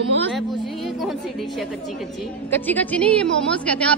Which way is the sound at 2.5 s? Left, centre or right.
Centre.